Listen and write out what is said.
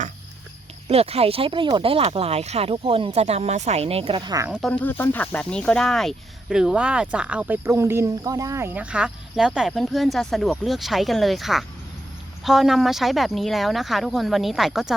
เปลือกไข่ใช้ประโยชน์ได้หลากหลายค่ะ ทุกคนจะนำมาใส่ในกระถางต้นพืชต้นผักแบบนี้ก็ได้ หรือว่าจะเอาไปปรุงดินก็ได้นะคะ แล้วแต่เพื่อนๆจะสะดวกเลือกใช้กันเลยค่ะ พอนำมาใช้แบบนี้แล้วนะคะ ทุกคนวันนี้ต่ายก็จะ